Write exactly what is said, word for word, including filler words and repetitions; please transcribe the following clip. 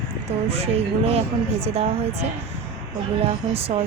তো সেইগুলোই এখন ভেজে দেওয়া হয়েছে। ওগুলো এখন সস।